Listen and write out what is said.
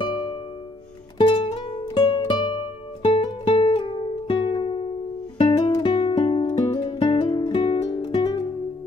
(no speech)